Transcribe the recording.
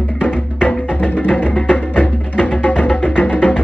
(no speech)